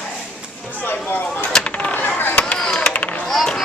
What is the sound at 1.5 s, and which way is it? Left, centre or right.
Speech, left.